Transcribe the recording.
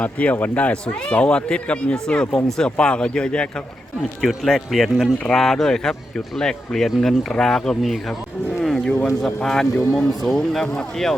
มาเที่ยวกันได้ศุกร์เสาร์อาทิตย์ครับมีเสื้อผ้าก็เยอะแยะครับมีจุดแลกเปลี่ยนเงินตราด้วยครับ จุดแลกเปลี่ยนเงินตราก็มีครับอยู่บนสะพานอยู่มุมสูงครับมาเที่ยว